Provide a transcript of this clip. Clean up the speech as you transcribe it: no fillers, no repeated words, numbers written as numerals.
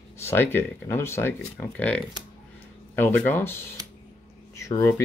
Psychic, another Psychic, okay. Eldegoss, Tropius.